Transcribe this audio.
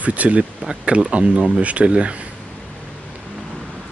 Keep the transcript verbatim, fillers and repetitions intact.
Offizielle Packerl-Annahmestelle.